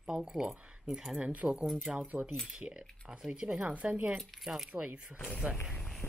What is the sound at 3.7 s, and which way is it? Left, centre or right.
Speech, right.